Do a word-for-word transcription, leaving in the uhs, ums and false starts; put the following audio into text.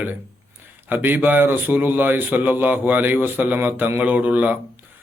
ഹബീബായ റസൂലുള്ളാഹി സ്വല്ലല്ലാഹു അലൈഹി വസല്ലമ തങ്ങളോടുള്ള.